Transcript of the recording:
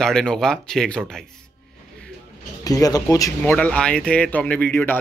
9.5 का 6/128। ठीक है, तो कुछ मॉडल आए थे तो हमने वीडियो डाल।